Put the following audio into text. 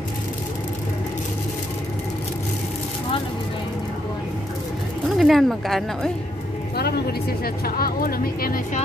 Mahal lagi kayo ng buwan. Ano ganahan magkaana oy? Para maguli siya sa tsaa. Oh, lami kay na siya.